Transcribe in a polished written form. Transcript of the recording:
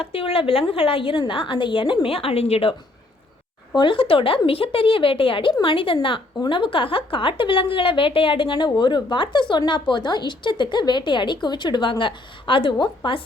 சக்தியுள்ள விலங்குகளாக இருந்தால் அந்த இனமே அழிஞ்சிடும். உலகத்தோட மிகப்பெரிய வேட்டையாடி மனிதன்தான். உணவுக்காக காட்டு விலங்குகளை வேட்டையாடுங்கன்னு ஒரு வார்த்தை சொன்னால் போதும், இஷ்டத்துக்கு வேட்டையாடி குவிச்சுடுவாங்க. அதுவும் பசி.